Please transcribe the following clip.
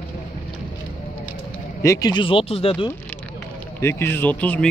230 деди. 230 000.